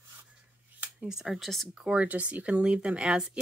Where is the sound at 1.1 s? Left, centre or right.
Centre.